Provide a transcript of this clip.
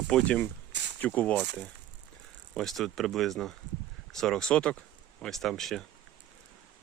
Потім тюкувати. Ось тут приблизно 40 соток, ось там ще.